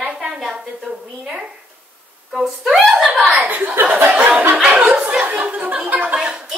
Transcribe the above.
I found out that the wiener goes through the bun! I used to think the wiener went